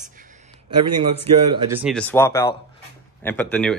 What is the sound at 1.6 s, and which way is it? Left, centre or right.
Speech, centre.